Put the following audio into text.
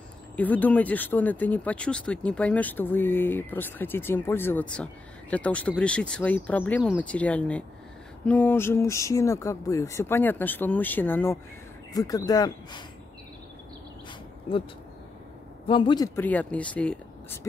И вы думаете, что он это не почувствует, не поймет, что вы просто хотите им пользоваться для того, чтобы решить свои проблемы материальные. Но он же мужчина, как бы. Все понятно, что он мужчина, но вы когда... Вот вам будет приятно, если с